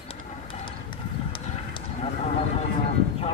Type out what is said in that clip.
Na prowadzeniu.